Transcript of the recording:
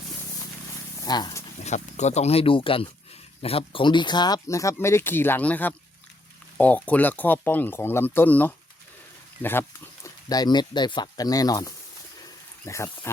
นะครับ ก็ต้องให้ดูกัน นะครับ ของดีครับนะครับ ไม่ได้ขี่หลังนะครับ ออกคนละข้อป้องของลำต้นเนาะ นะครับ ได้เม็ดได้ฝักกันแน่นอน นะครับ